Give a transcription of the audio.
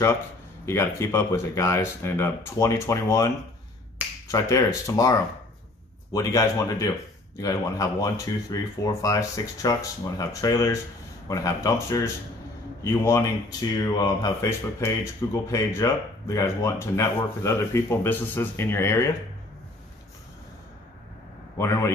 Truck, you got to keep up with it, guys. And 2021, it's right there. It's tomorrow. What do you guys want to do? You guys want to have 1, 2, 3, 4, 5, 6 trucks? You want to have trailers? You want to have dumpsters? You wanting to have a Facebook page, Google page up? You guys want to network with other people and businesses in your area? Wondering what